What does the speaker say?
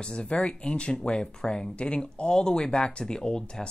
Is a very ancient way of praying, dating all the way back to the Old Testament.